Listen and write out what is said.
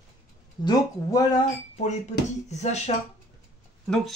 Donc voilà pour les petits achats. Donc.